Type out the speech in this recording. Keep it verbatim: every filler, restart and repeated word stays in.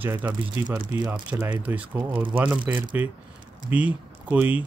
जाएगा, बिजली पर भी आप चलाएं तो इसको, और वन एम्पेयर पे भी कोई।